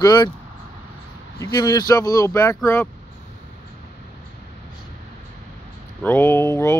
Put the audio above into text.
Good? You giving yourself a little back rub? Roll, roll.